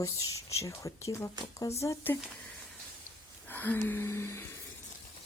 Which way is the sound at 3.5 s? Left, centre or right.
Left.